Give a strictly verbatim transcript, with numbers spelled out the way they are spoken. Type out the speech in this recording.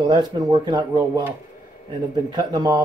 So that's been working out real well, and I've been cutting them off.